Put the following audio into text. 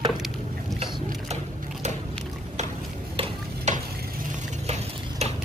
Mèsi.